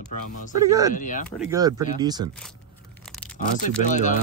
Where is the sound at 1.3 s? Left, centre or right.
Centre.